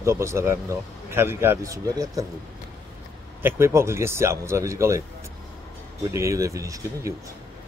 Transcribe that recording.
Dopo saranno caricati sulla piattaforma e quei pochi che siamo, tra virgolette, quelli che io definisco i migliori,